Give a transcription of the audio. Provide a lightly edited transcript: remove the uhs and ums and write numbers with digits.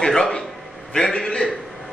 Ravi, where do you live?